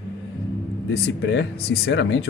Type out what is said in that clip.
Desse pré, sinceramente.